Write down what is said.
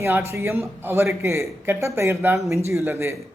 ஆற்றியும் அவருக்கு கெட்ட பெயர்தான் மிஞ்சியுள்ளது.